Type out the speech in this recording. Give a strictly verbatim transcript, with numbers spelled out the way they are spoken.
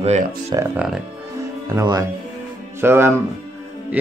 Very upset about it. Anyway, so um.